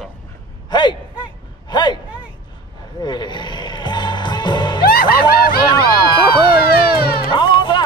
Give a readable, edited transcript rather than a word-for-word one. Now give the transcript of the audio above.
Hey! Hey! Hey! Come on down! Oh, yeah. Come on down!